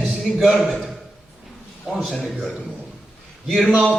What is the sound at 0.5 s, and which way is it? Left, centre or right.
Speech, centre.